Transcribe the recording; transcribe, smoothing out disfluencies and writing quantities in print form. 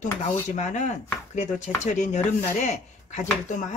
보통 나오지만은 그래도 제철인 여름날에 가지를 또